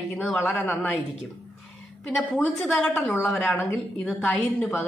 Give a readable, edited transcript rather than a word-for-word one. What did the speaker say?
കഴിക്കുന്നത് വളരെ നന്നായിരിക്കും. പിന്നെ പുളിച്ചു തകട്ടലുള്ളവരാണെങ്കിൽ ഇത് തൈരിന് പകരം.